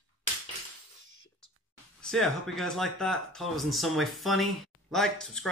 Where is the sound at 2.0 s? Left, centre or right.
Centre.